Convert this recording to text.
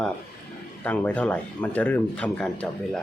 ตั้งไว้เท่าไหร่ มันจะเริ่มทำการจับเวลา